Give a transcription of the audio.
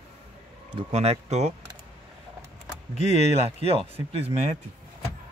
Do conector. Guiei lá aqui, ó, simplesmente.